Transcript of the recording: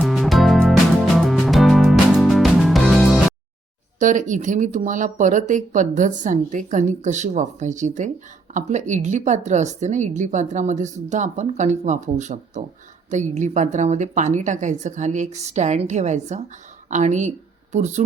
तर इथे मी तुम्हाला परत एक पद्धत सांगते कणिक कशी वाफवायची ते. आपलं इडली पात्र असते ना, इडली पात्रामध्ये सुद्धा आपण कणिक वाफवू शकतो. तर इडली पात्रामध्ये पाणी टाकायचं, खाली एक स्टँड ठेवायचं आणि पुरचून.